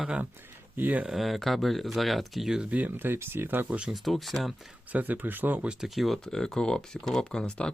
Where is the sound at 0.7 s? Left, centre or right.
Right.